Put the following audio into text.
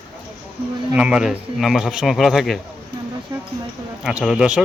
Mobile নাম্বারে? Number সবসময় খোলা থাকে? নাম্বার সব সময় খোলা। আচ্ছা, তো দর্শক।